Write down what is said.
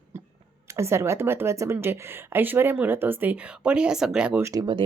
सर्वात महत्त्वाचं म्हणजे ऐश्वर्या म्हणत असते, पण ह्या सगळ्या गोष्टीमध्ये.